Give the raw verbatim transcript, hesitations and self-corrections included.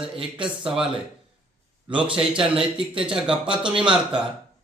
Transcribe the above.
एकच सवाल आहे, लोकशाहीच्या नैतिकतेच्या गप्पा तुम्ही मारता.